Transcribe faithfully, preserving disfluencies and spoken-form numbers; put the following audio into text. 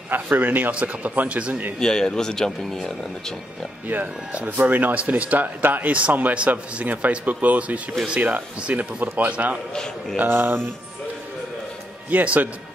I threw in a knee after a couple of punches, didn't you? Yeah, yeah, it was a jumping knee and then the chin. Yeah. Yeah, so a very nice finish. That that is somewhere surfacing in Facebook world, so you should be able to see that, seen it before the fight's out. Yes. Um, yeah, so.